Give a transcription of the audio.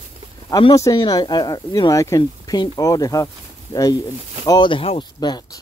I'm not saying I can paint all the house, but.